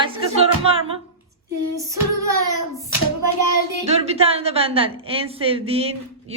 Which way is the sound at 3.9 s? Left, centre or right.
Centre.